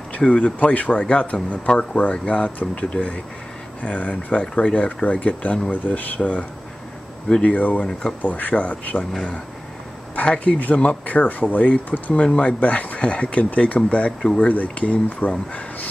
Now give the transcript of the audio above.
To the place where I got them, the park where I got them today. In fact, right after I get done with this video and a couple of shots, I'm going to package them up carefully, put them in my backpack, and take them back to where they came from.